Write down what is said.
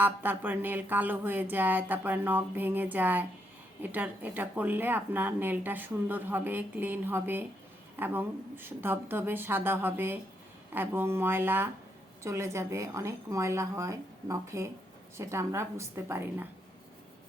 তারপরে নেল কালো হয়ে যায়, তারপরে নখ ভেঙে যায়। এটা করলে আপনার নেলটা সুন্দর হবে, ক্লিন হবে এবং ধবধবে সাদা হবে এবং ময়লা চলে যাবে। অনেক ময়লা হয় নখে, সেটা আমরা বুঝতে পারি না।